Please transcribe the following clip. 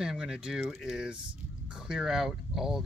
Thing I'm going to do is clear out all